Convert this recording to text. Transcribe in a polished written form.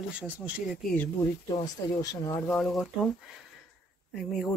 És azt most ide ki is borítom, azt gyorsan átválogatom. Meg még.